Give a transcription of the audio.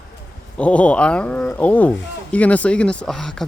오, 아, 오, 이겨냈어, 이겨냈어. 아,